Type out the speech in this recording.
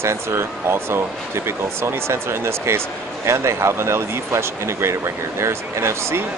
Sensor, also typical Sony sensor in this case, and they have an LED flash integrated right here. There's NFC.